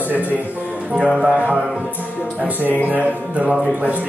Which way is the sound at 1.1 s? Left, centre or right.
Right.